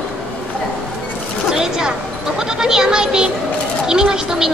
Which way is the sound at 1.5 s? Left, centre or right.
Centre.